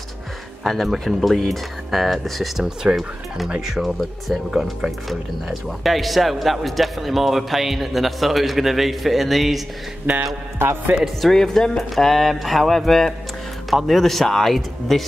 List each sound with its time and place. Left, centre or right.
0.7 s speech: centre
2.6 s speech: centre
3.6 s speech: centre
10.1 s speech: right
11.1 s mantra: centre
13.7 s speech: centre